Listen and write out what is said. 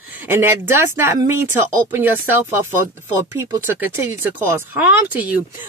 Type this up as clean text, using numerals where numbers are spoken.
And that does not mean to open yourself up for people to continue to cause harm to you.